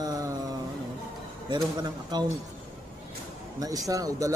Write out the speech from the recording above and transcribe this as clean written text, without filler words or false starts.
Meron ka ng account na isa o dalawa.